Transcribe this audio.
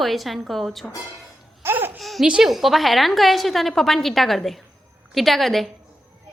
પરેશાન કરો છો? નિશિવ, પપ્પા હેરાન કરે છે તને? પપ્પાને કીટા કર દે, કીટા કર દે.